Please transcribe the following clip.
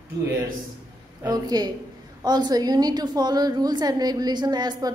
2 years. Okay. Also, you need to follow rules and regulation as per